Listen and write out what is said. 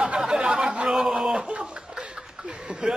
Dapat bro.